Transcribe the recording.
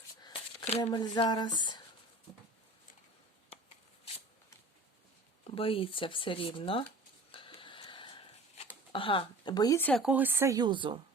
Кремль зараз? Боїться все рівно. Ага, боїться якогось союзу.